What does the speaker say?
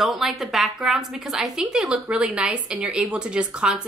Don't like the backgrounds because I think they look really nice and you're able to just concentrate.